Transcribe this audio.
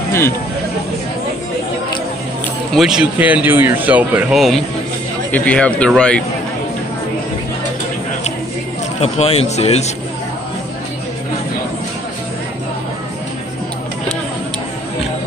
Which you can do yourself at home if you have the right appliances.